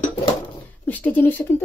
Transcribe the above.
মিষ্টি জিনিসে কিন্তু।